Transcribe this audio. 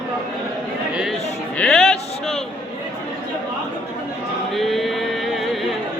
యేసు.